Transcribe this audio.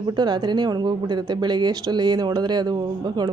ಬಿಟ್ಟು ರಾತ್ರಿಯೇ ಒಣಗೋಗ್ಬಿಟ್ಟಿರುತ್ತೆ. ಬೆಳಗ್ಗೆ ಅಷ್ಟರಲ್ಲಿ ಏನು ನೋಡಿದ್ರೆ ಅದು.